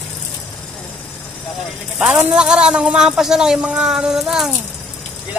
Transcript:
Paano na nakaraan, ang humahampas na lang yung mga ano na lang.